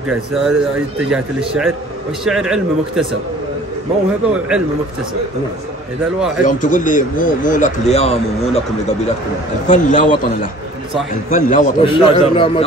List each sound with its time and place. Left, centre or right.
0.5 s speech: centre
4.3 s speech: centre
6.4 s speech: left
11.2 s a man's voice: left